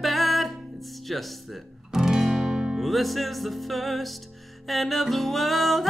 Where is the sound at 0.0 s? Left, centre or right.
Centre.